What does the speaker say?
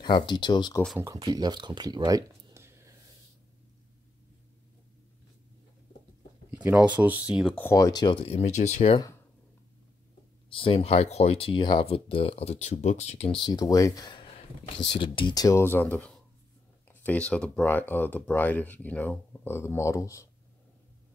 Have details go from complete left, complete right. You can also see the quality of the images here. Same high quality you have with the other two books. You can see the way, you can see the details on the face of the bride, you know, the models.